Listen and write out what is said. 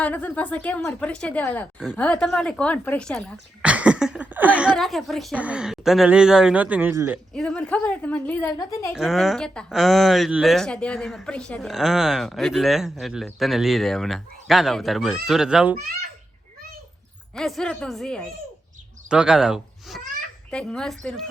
નતું ને પાછા કેમ મારે પરીક્ષા દેવા જાવ. હવે તમારે કોણ પરીક્ષા રાખે? કોઈ ન રાખે પરીક્ષામાં. તને લઈ જાવી નહોતી ને એટલે. એ તો મને ખબર હતી, મને લીધા આવી નહોતી ને એટલે તમે કહેતા. હા, એટલે. પરીક્ષા દેવા દે, મારે પરીક્ષા દેવા. હા, એટલે તને લઈ જાય હમણાં. ક્યાં જાવું તારે બોલ? સુરત જાવું? હે, સુરત હું જઈ આવી. તો ક્યાં જાવું? તો એક મસ્ત એનું.